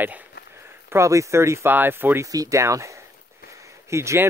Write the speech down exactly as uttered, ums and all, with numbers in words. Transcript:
Probably thirty-five, forty feet down. He jammed.